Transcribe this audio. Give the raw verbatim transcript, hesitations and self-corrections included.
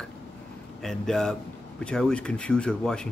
And uh, which I always confuse with Washington.